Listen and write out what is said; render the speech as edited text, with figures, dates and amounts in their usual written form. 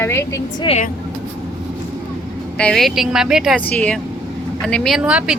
Waiting છે, કાંઈ વેઇટિંગમાં બેઠા છીએ અને મેનુ આપી.